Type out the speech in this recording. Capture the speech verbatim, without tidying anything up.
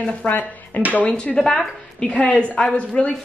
In the front and going to the back, because I was really